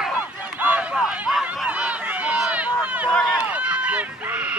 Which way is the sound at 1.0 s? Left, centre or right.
Centre.